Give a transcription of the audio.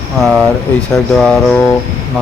আর এই সাইডে আরো।